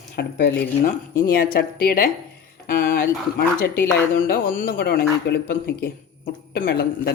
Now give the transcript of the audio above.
അടുപ്പയിലിരുന്നു. ഇനി ആ ചട്ടിയുടെ മൺചട്ടിയിലായതുകൊണ്ട് ഒന്നും കൂടെ ഉണങ്ങിക്കോളും. ഇപ്പം നോക്കി ഒട്ടും വെള്ളം.